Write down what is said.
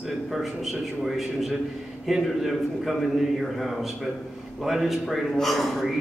Personal situations that hinder them from coming into your house. But I just pray, Lord, for each.